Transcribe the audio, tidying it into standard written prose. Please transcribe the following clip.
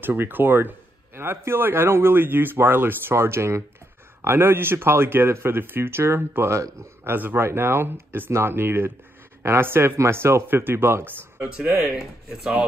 to record. And I feel like I don't really use wireless charging. I know you should probably get it for the future, but as of right now, it's not needed. And I saved myself 50 bucks. So today, it's all